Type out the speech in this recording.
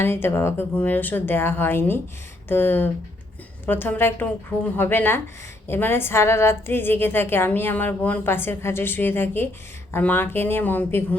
জানি তো বাবাকে ঘুমের ওষুধ দেওয়া হয়নি, তো প্রথমটা একটু ঘুম হবে না, মানে সারা রাত্রি জেগে থাকে। আমি আমার বোন পাশের খাটে শুয়ে থাকি, আর মাকে নিয়ে মম্পি ঘুম।